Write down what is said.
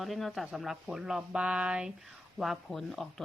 เลยเนาะจ้ะสำหรับผลรอบบ่ายว่าผลออกตัว